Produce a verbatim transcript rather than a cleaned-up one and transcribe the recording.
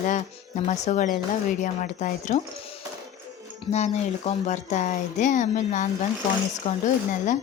ನಮ್ಮ ಹಸುಗಳೆಲ್ಲ ವೀಡಿಯೋ ಮಾಡ್ತಾಯಿದ್ರು. ನಾನು ಇಳ್ಕೊಂಬರ್ತಾಯಿದ್ದೆ. ಆಮೇಲೆ ನಾನು ಬಂದು ಫೋನ್ ಇಸ್ಕೊಂಡು ಇದನ್ನೆಲ್ಲ.